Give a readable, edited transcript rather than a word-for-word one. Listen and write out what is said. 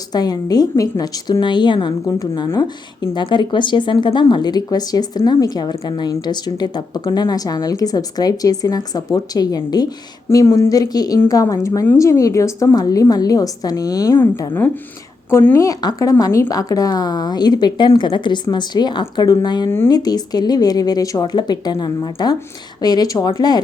వస్తాయండి. మీకు నచ్చుతున్నాయి అని అనుకుంటున్నాను. ఇందాక రిక్వెస్ట్ చేశాను కదా, మళ్ళీ రిక్వెస్ట్ చేస్తున్నా. మీకు ఎవరికన్నా ఇంట్రెస్ట్ ఉంటే తప్పకుండా నా ఛానల్కి సబ్స్క్రైబ్ చేసి నాకు సపోర్ట్ చేయండి. మీ ముందరికి ఇంకా మంచి మంచి వీడియోస్తో మళ్ళీ మళ్ళీ వస్తూనే ఉంటాను. కొన్ని అక్కడ మనీ అక్కడ ఇది పెట్టాను కదా క్రిస్మస్ ట్రీ, అక్కడ ఉన్నాయన్నీ తీసుకెళ్ళి వేరే వేరే చోట్ల పెట్టాను అనమాట. వేరే చోట్ల.